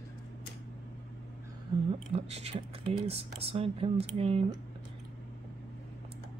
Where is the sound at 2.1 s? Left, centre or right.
Right.